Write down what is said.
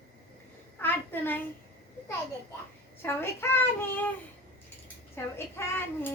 আর তো নাই, সব এখানে, সব এখানে।